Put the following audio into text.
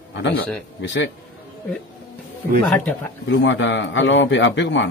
Ada nggak? WC? Belum ada, Pak. Belum ada. Kalau BAB kemana?